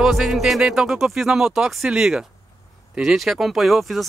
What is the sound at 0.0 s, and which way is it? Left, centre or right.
Speech, centre.